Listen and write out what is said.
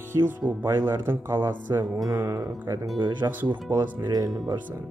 Хиллс ол байлардың қаласы, оны кәдімгі жақсы көріп қаласың реально барсаң.